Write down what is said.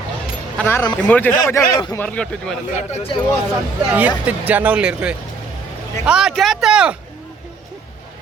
ಮೂರು ಜನ ಮರಳು ಕಟ್ಟು ಇತ್ತು ಜನ ಉಳ್ಳ ಇರ್ತದೆ. ಆ ಚೇತು.